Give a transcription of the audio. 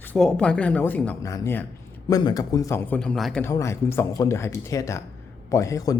Four of Wands ก็ทำนายว่าสิ่งเหล่านั้นเนี่ยมันเหมือนกับคุณสองคนทำร้ายกันเท่าไหร่คุณสองคน The High Priestess อะปล่อยให้คน